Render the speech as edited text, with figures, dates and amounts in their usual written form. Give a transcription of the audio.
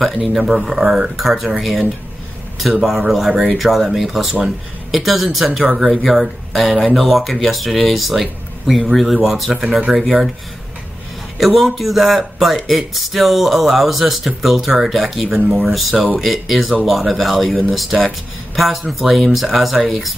Put any number of our cards in our hand to the bottom of our library, draw that many +1. It doesn't send to our graveyard, and I know Locket of Yesterdays, like, we really want stuff in our graveyard. It won't do that, but it still allows us to filter our deck even more, so it is a lot of value in this deck. Past in Flames, as I